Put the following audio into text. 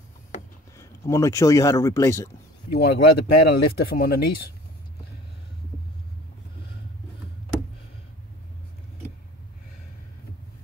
I'm going to show you how to replace it. You want to grab the pad and lift it from underneath.